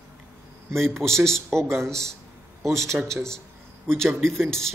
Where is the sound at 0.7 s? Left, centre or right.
Right.